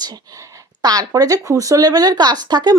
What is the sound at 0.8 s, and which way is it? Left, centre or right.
Speech, right.